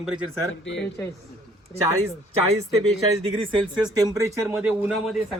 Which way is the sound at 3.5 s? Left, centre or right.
Centre.